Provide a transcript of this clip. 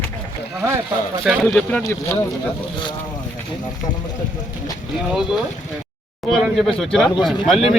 నువ్వు చెప్పినట్టు చెప్పు. ఈరోజు అని చెప్పేసి వచ్చిన మళ్ళీ.